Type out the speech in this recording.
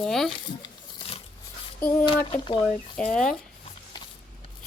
ഇങ്ങോട്ട് പോയിട്ട്.